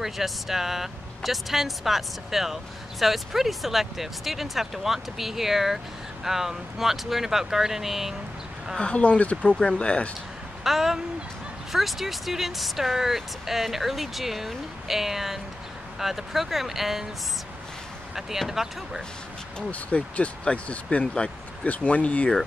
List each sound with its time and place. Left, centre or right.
0.0 s speech: centre
8.7 s speech: left
10.6 s speech: centre
18.1 s speech: centre
19.7 s speech: left